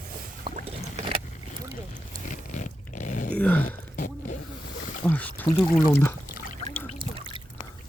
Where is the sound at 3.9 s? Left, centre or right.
Left.